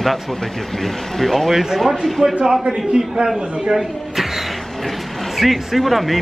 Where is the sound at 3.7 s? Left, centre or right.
Centre.